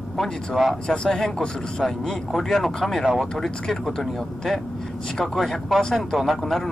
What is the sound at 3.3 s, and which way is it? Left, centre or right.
Speech, centre.